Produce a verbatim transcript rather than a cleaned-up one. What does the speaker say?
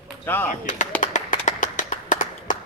Tak.